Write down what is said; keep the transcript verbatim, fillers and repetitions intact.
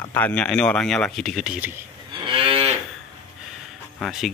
Tanya ini orangnya lagi di Kediri. Masih.